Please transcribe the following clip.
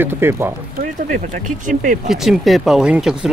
レットペーパー。トイレットペーパーじゃキッチンペーパー。キッチンペーパーを返却する。